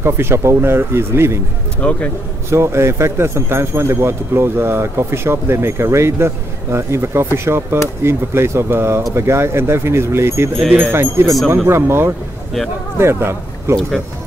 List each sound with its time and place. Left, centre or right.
0.0 s speech: right
1.8 s speech: centre
2.5 s speech: right